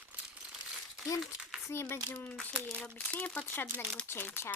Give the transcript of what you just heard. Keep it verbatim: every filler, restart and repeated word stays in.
Więc nie będziemy musieli robić niepotrzebnego cięcia.